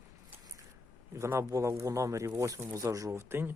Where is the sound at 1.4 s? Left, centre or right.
Right.